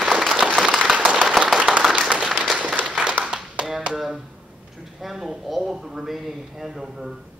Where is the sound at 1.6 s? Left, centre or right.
Right.